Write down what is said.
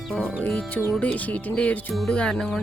അപ്പോൾ ഈ ചൂട്, ഷീറ്റിന്റെ ഈ ഒരു ചൂട് കാരണം കൊണ്ട്.